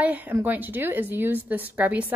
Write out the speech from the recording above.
I am going to do is use the scrubby